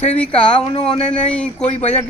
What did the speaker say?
से भी कहा उन्होंने नहीं कोई बजट।